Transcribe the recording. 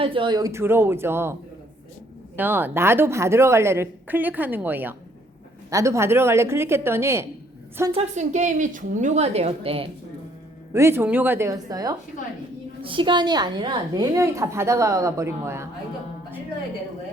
하죠. 여기 들어오죠. 나도 받으러 갈래를 클릭하는 거예요. 나도 받으러 갈래 클릭했더니 선착순 게임이 종료가 되었대. 왜 종료가 되었어요? 시간이 아니라 4명이 다 받아가 버린 거야. 아, 이거 빨라야 되는 거예요?